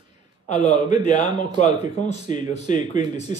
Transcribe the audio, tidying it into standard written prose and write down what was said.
Allora, vediamo qualche consiglio. Sì, quindi si